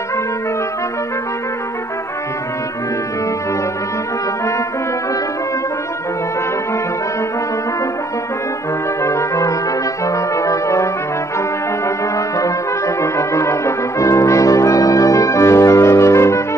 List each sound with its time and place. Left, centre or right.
9.0 s brass instrument: left
12.4 s brass instrument: left